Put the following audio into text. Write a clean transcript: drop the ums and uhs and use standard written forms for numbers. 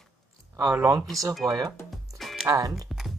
A long piece of wire and